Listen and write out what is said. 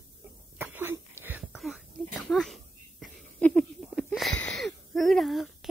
Come on, come on, come on. Rudolph.